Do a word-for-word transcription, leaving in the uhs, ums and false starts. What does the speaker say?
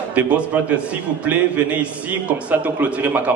The Boss Brothers, s'il vous plaît, venez ici, comme ça, to clôturer ma.